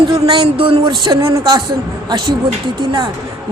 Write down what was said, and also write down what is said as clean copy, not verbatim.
मंजूर नाही, 2 वर्षानं असं अशी बोलती ती ना.